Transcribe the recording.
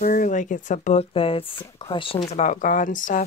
Like it's a book that's questions about God and stuff.